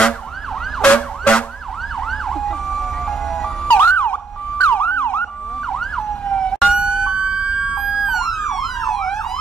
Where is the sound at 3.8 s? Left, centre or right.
Left.